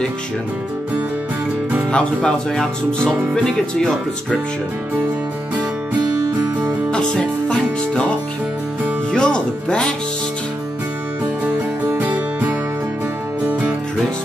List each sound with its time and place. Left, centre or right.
1.9 s speech: centre
6.9 s music: centre
9.1 s music: centre
12.0 s music: right